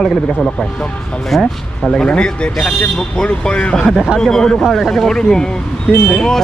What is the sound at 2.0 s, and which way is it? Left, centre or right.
Speech, left.